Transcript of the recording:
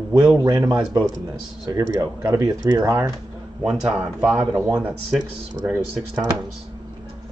Will randomize both in this. So here we go. Got to be a 3 or higher. One time. 5 and a 1, that's 6. We're going to go 6 times.